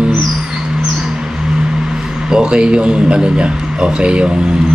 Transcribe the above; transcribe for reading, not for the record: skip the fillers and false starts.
Okay yung ano niya, okay yung